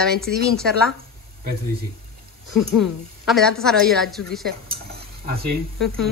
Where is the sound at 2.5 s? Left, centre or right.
Centre.